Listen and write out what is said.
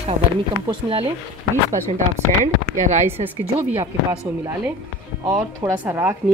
आप vermi compost मिला लें, 20% आप सैंड या राइस हस्क जो भी आपके पास हो मिला लें, और थोड़ा सा राख।